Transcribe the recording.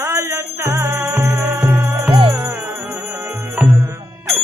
என்ன?